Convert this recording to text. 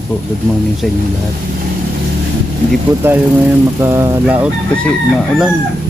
Po, good morning sa inyong lahat. Hindi po tayo ngayon makalaot kasi maulan.